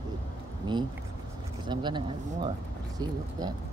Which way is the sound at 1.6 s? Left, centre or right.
Centre.